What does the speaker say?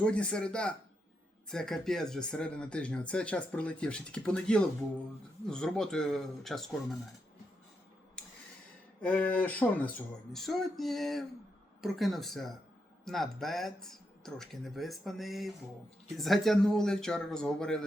Сьогодні середа. Це капець, вже середина тижня. Це час пролетів. Ще тільки понеділок був, ну, з роботою час скоро минає. Що в нас сьогодні? Сьогодні прокинувся not bad, трошки невиспаний, бо затягнули, вчора розговорили.